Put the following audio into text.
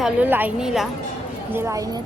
चालू लाईनीला, म्हणजे लाईनीत.